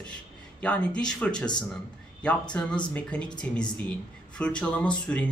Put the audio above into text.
Yani diş fırçasının, yaptığınız mekanik temizliğin, fırçalama sürenin